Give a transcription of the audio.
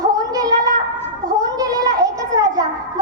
होऊन गेलेला एकच राजा.